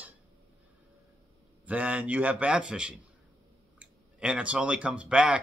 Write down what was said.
then you have bad fishing. And it's only comes back.